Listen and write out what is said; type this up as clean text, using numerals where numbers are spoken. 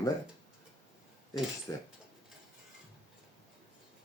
Ve işte.